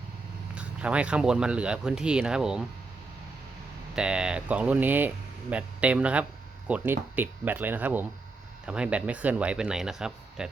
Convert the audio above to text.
ทำให้ข้างบนมันเหลือพื้นที่นะครับผม แต่กล่องรุ่นนี้แบตเต็มนะครับ กดนี่ติดแบตเลยนะครับผมทำให้แบตไม่เคลื่อนไหวไปไหนนะครับแต่